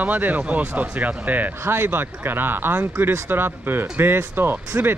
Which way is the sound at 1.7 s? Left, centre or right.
Right.